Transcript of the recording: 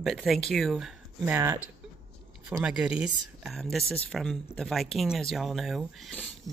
But thank you, Matt, for my goodies. This is from the Viking, as y'all know.